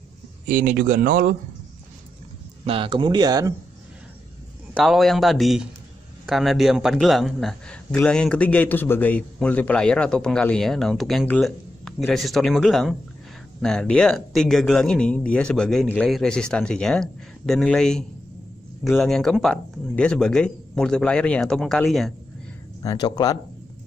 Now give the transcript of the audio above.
Ini juga 0. Nah, kemudian kalau yang tadi karena dia 4 gelang, nah gelang yang ketiga itu sebagai multiplier atau pengkalinya. Nah, untuk yang resistor 5 gelang, nah dia 3 gelang ini dia sebagai nilai resistansinya, dan nilai gelang yang keempat dia sebagai multipliernya atau pengkalinya. Nah, coklat.